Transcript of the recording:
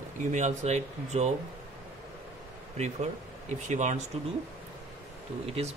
You may also write job preferred if she wants to do, so it is.